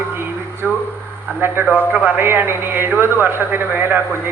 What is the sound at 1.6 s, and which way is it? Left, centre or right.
Speech, right.